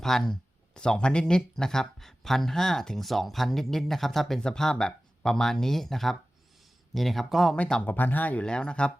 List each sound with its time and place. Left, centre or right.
0.0 s speech: centre
7.5 s speech: centre